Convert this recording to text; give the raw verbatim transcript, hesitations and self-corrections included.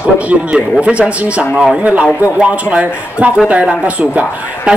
个天也，我非常欣赏哦，因为老歌挖出来，跨国台人较输噶。但。